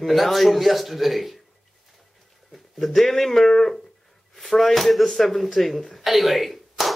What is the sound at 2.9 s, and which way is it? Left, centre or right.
Speech, centre.